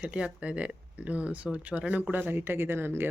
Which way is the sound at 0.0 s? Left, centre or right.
Centre.